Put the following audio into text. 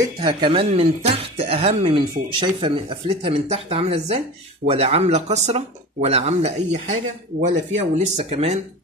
قفلتها كمان من تحت اهم من فوق. شايفه من قفلتها من تحت عامله إزاي؟ ولا عامله كسره ولا عامله اي حاجة ولا فيها، ولسه كمان.